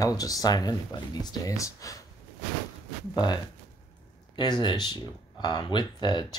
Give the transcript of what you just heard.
I'll just sign anybody these days. But here's the issue. With the